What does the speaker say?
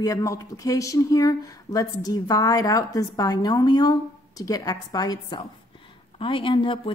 We have multiplication here. Let's divide out this binomial to get x by itself. I end up with